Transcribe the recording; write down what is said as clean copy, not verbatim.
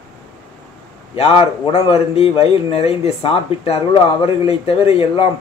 யார் உணவருந்தி வயிறு நிறைந்து சாப்பிட்டார்களோ அவர்களை தவிர எல்லாம்.